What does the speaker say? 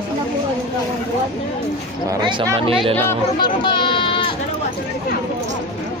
Parang sa Manila lang, oh.